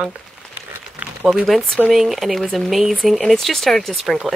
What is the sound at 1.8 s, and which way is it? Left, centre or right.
Speech, centre.